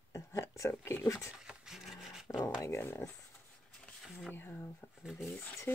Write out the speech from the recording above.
That's so cute. Oh my goodness. And we have these two.